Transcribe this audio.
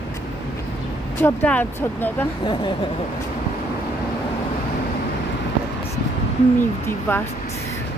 ჯობდა არ ცოდნოდა. მივდივართ.